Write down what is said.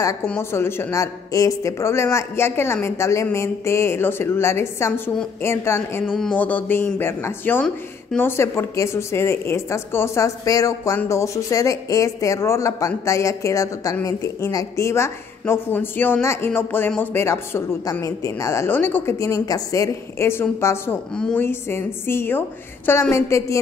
Para cómo solucionar este problema, ya que lamentablemente los celulares Samsung entran en un modo de hibernación. No sé por qué sucede estas cosas, pero cuando sucede este error la pantalla queda totalmente inactiva, no funciona y no podemos ver absolutamente nada. Lo único que tienen que hacer es un paso muy sencillo. Solamente tienen